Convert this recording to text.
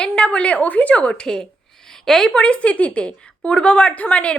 না বলে অভিযোগ ওঠে। এই পরিস্থিতিতে পূর্ব বর্ধমানের